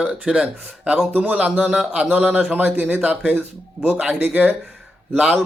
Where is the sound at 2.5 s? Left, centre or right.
Right.